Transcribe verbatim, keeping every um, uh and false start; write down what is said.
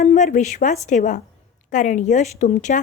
विश्वास ठेवा, कारण यश तुमच्या.